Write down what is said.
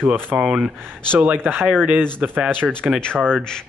To a phone. So like the higher it is, the faster it's going to charge.